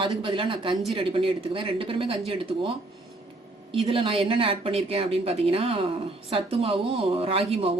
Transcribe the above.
அதுக்கு பதிலாக நான் கஞ்சி ரெடி பண்ணி எடுத்துக்குவேன். ரெண்டு பேருமே கஞ்சி எடுத்துக்குவோம். இதில் நான் என்னென்ன ஆட் பண்ணியிருக்கேன் அப்படின்னு பார்த்தீங்கன்னா, சத்து மாவும் ராகி மாவும்.